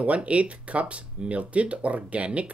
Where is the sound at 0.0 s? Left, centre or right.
Right.